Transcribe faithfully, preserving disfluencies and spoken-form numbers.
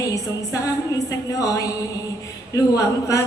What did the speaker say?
สงสารสักหน่อย หลวมฟ้า